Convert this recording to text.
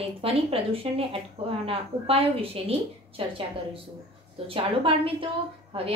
ધ્વનિ પ્રદૂષણને અટકાવવાના ઉપાયો વિશેની ચર્ચા કરીશું. તો ચાલો બાળમિત્રો, હવે.